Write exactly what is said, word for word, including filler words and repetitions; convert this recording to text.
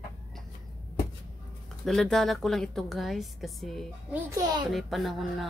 Dala-dala ko lang ito, guys, kasi ito na yung panahon na.